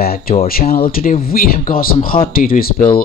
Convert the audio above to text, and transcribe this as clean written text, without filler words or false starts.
Back to our channel. Today we have got some hot tea to spill.